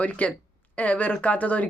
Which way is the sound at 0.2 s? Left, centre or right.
Left.